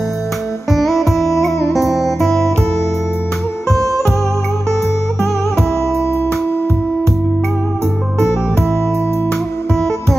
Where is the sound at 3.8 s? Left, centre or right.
Right.